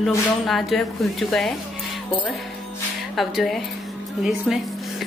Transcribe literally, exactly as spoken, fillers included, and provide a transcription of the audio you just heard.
Lockdown आज जो है खुल चुका है और अब जो है इसमें।